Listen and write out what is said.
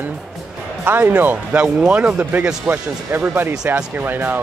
I know that one of the biggest questions everybody's asking right now